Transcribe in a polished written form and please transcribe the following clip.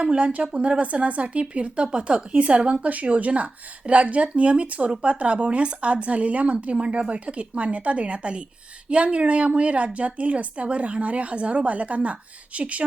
मुलांच्या पुनर्वसनासाठी फिरतं पथक ही सर्वंकष योजना राज्यात नियमित स्वरूपात राबवण्यास आज झालेल्या मंत्रिमंडळ बैठकीत मान्यता देण्यात आली. या निर्णयामुळे राज्यातील रस्त्यावर राहणाऱ्या हजारो बालकांना शिक्षण.